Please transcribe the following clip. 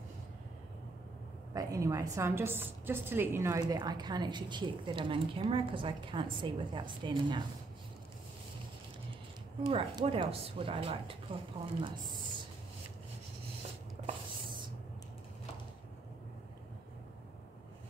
But anyway, so I'm just to let you know that I can't actually check that I'm in camera because I can't see without standing up. All right, what else would I like to put on this?